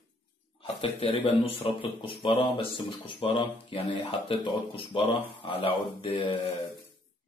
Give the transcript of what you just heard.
حطيت تقريبا نص ربطة كزبرة، بس مش كزبرة يعني، حطيت عود كزبرة على عود.